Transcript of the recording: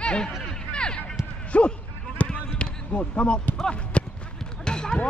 Shoot! Good, come on.